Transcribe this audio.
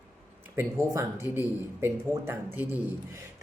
เป็นผู้ฟังที่ดี เป็นผู้ตามที่ดี